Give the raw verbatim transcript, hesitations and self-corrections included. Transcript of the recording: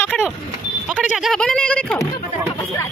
ଅଖାଡ ଅଖାଡ ଜାଗା ହବ ନା ନାଇଁ ଦେଖ।